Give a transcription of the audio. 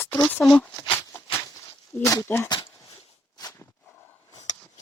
Струсимо і буде.